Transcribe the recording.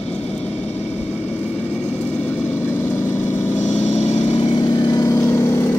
(no speech)